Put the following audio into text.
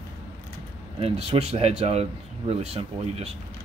And to switch the heads out, it's really simple. You just